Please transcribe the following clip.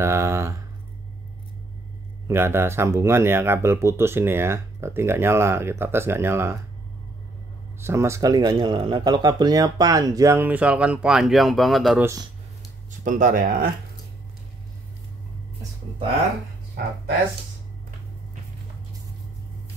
Nggak ada sambungan ya, kabel putus ini ya, berarti nggak nyala. Kita tes nggak nyala, sama sekali nggak nyala. Nah, kalau kabelnya panjang, misalkan panjang banget, harus sebentar ya, sebentar saya tes.